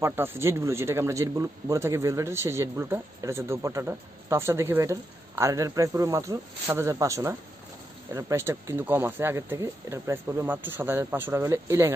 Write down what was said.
দোপাট্টা আছে Z blue, যেটাকে আমরা জেড ব্লু বলে থাকি ভেলভেটের, সেই জেড ব্লুটা। এটা হচ্ছে দোপাট্টাটা, টপসটা দেখে এটার। আর এটার প্রাইস পড়বে মাত্র 7500 না, এটার প্রাইসটা কিন্তু কম আছে আগের থেকে। এটার প্রাইস পড়বে মাত্র 7500 টাকা হলে এই লেহেঙ্গা।